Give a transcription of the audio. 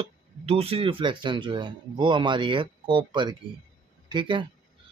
दूसरी रिफ्लेक्शन जो है वो हमारी है कॉपर की, ठीक है।